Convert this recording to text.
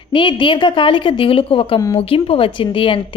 నీ దీర్ఘకాలిక దిగులుకు ఒక ముగింపు వచ్చింది అని.